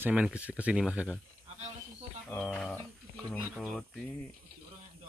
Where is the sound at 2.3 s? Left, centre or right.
Centre.